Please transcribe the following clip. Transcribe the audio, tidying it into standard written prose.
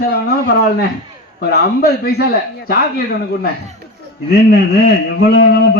செலவானாலும் பரவாயில்லண்ணே, ஒரு 50 பைசால சாக்லேட் ஒன்று கொடுண்ணே. இது என்னது, எவ்வளவு வேணாலும்.